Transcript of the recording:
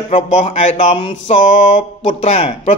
របស់ឯកឧត្តមសពុត្រា។